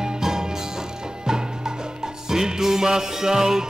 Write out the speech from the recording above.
Sinto uma saudade.